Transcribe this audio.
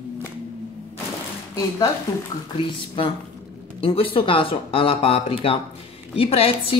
E dal Tuc Crisp, in questo caso alla paprika. I prezzi.